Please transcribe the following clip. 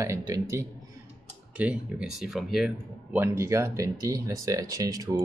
and 20. Okay, you can see from here 1 giga 20. Let's say I change to